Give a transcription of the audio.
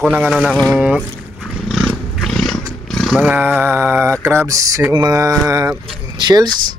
Ako ng ano ng mga crabs, yung mga shells.